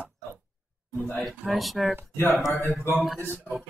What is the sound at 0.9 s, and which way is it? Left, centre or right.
Speech, left.